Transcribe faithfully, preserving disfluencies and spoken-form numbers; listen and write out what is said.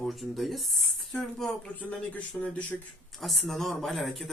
Burcu'ndayız. Satürn Boğa burcunda ne güçlü ne düşük. Aslında normal hareket.